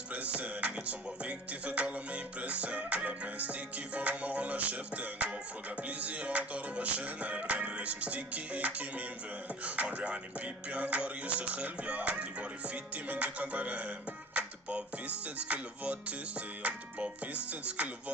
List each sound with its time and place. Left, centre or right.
0.4 s music: right